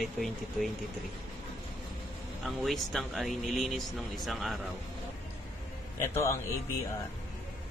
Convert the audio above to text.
2023. Ang waste tank ay nilinis nung isang araw. Ito ang AVR.